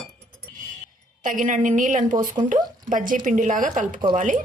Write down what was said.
తగినన్ని నీళ్ళని పోసుకుంటూ బజ్జీ పిండిలాగా కలుపుకోవాలి.